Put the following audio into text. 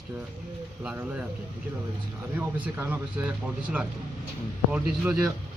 লাগালে আর কি, কীভাবে দিয়েছিল। আমি অফিসে, কারেন্ট অফিসে কল দিয়েছিল আর কি, কল দিয়েছিল যে।